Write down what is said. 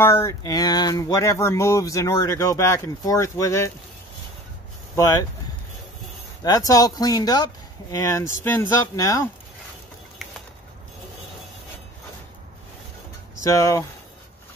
And whatever moves in order to go back and forth with it. But that's all cleaned up and spins up now. So